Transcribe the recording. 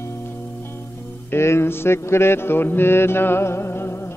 En secreto, nena.